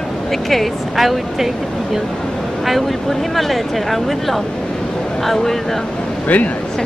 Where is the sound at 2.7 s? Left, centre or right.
Centre.